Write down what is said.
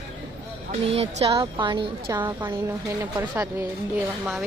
અને અહીંયા ચા પાણીનો એને પ્રસાદ દેવામાં આવે.